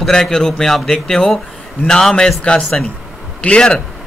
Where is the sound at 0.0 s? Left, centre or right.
Centre.